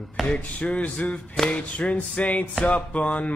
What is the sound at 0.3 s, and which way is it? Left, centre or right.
Speech, left.